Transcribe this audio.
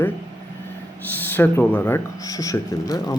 Set olarak şu şekilde.